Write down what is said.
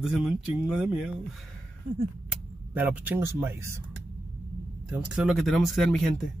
Está haciendo un chingo de miedo. Pero pues chingo su maíz. Tenemos que hacer lo que tenemos que hacer, mi gente.